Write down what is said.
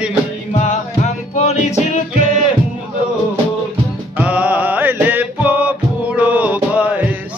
तिमीमा पनि झिल्के हुँदो, अहिले पो बुढो भएस्।